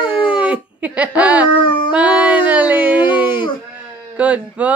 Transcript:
Finally! Good boy.